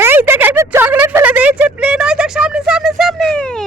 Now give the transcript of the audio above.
এই দেখ একটা চকলেট ফেলে দিয়েছে প্লেন, ওই দেখ সামনে সামনে সামনে।